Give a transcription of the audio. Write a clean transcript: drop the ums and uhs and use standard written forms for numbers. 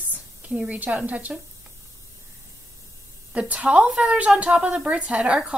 Can you reach out and touch them? The tall feathers on top of the bird's head are called